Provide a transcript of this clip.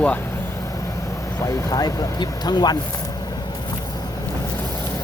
ไฟท้ายกระพริบทั้งวัน